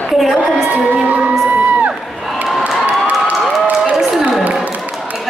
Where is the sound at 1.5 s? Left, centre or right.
Right.